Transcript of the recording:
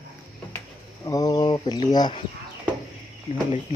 โอ้ เป็นเรือเล็ก